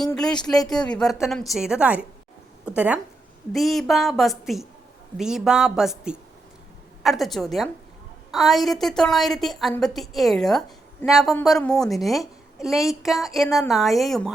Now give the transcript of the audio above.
ഇംഗ്ലീഷിലേക്ക് വിവർത്തനം ചെയ്തതാര്? ഉത്തരം ദീപാ ബസ്തി. ദീപാ ബസ്തി. അടുത്ത ചോദ്യം, 1957 നവംബർ 3-ന് ലൈക്ക എന്ന നായയുമായി.